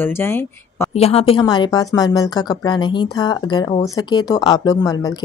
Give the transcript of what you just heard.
जाएं। यहाँ पे हमारे पास मलमल का कपड़ा नहीं था, अगर हो सके तो आप लोग मलमल के।